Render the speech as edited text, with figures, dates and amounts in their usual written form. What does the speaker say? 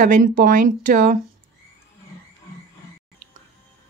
7.